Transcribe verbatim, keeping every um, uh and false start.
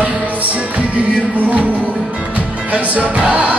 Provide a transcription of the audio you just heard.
Σε τη dirku.